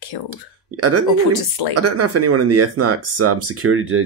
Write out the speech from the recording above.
killed. I don't or put to sleep. I don't know if anyone in the Ethnarch's security